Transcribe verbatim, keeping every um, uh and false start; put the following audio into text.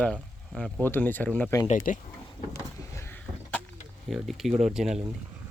ఆ, పోతుంది సార్ ఉన్న పెయింట్ అయితే. ఇగో డిక్కీ కూడా ఒరిజినల్ ఉంది.